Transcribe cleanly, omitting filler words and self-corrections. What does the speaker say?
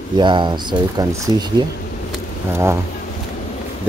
Yeah, so you can see here.